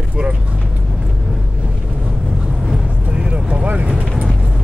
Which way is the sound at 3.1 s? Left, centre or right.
Right.